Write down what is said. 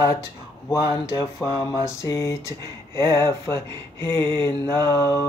Wander from my seat if he knows.